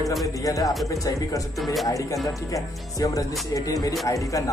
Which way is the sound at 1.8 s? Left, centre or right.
Left.